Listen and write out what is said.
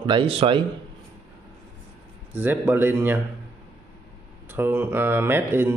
Đáy xoáy Zeppelin nha, thương made in.